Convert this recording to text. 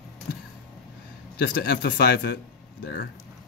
Just to emphasize it there.